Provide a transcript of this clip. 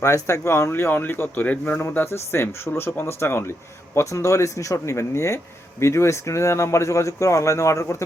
Price থাকবে only only কত? Red মেরুনের মধ্যে আছে, সেম 1650 টাকা অনলি। পছন্দ হলে স্ক্রিনশট নেবেন, নিয়ে ভিডিও স্ক্রিনে দেওয়া নাম্বারে যোগাযোগ করে অনলাইনে অর্ডার করতে।